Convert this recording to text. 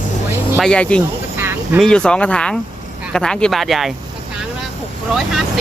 ใบใหญ่จริง สองกระถาง มีอยู่สองกระถาง กระถางกี่บาทใหญ่ กระถางละ650